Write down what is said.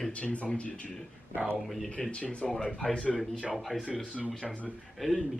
可以轻松解决。那我们也可以轻松来拍摄你想要拍摄的事物，像是你。